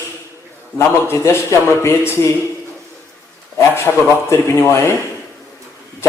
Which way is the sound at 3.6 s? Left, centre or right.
Left.